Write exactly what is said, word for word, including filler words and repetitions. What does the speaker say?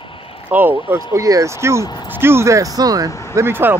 Oh, uh, oh yeah, excuse, excuse that sun. Let me try to